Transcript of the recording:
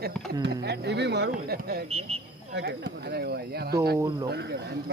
ये भी मारू। 2-9।